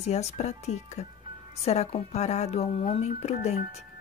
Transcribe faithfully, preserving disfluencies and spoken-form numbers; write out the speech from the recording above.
E as pratica, será comparado a um homem prudente.